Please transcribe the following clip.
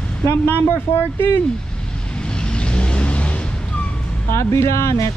Clamp number 14. Kabilaan.